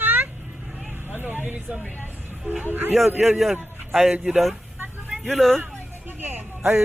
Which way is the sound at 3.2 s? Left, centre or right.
Centre.